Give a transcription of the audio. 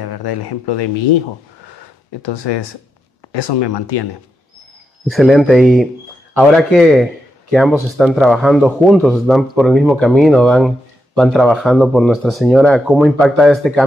¿Verdad? El ejemplo de mi hijo. Entonces, eso me mantiene. Excelente. Y ahora que ambos están trabajando juntos, van por el mismo camino, van trabajando por Nuestra Señora, ¿cómo impacta este cambio?